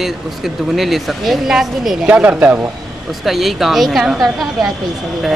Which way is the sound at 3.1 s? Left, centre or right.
Centre.